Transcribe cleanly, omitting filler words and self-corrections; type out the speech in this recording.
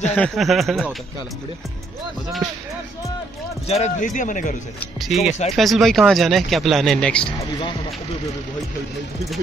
बुरा होता है। क्या हाल है? बढ़िया। बेचारा भेज दिया मैंने घर उसे। ठीक है फैसल भाई, कहाँ जाना है, क्या प्लान है नेक्स्ट? अभी वहाँ हम।